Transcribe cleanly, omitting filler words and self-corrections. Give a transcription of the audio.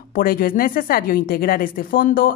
Por ello es necesario integrar este fondo.